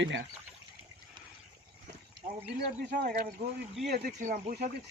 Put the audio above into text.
না। আমার বিলের বিষয় আমি গরিব বিয়ে দেখছিলাম, বৈশা দেখছি।